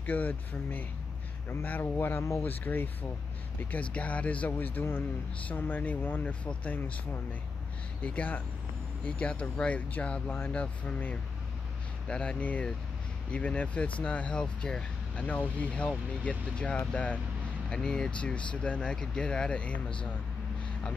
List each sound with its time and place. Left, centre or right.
0.0 s speech: left